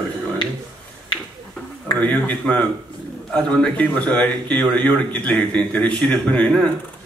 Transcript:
अब यो गीतमा आजभन्दा केही वर्ष अगाडि केही एउटा गीत लेखेको थिएँ, धेरै सिरियस पनि होइन।